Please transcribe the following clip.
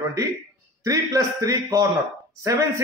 3+3 corner 7.